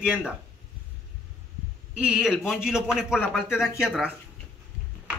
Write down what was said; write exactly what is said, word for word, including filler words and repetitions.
Tienda. Y el bungee lo pones por la parte de aquí atrás.